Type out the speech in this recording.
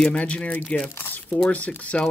Imaginary Gifts Force